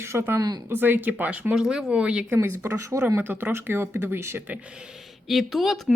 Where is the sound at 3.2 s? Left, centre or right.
Right.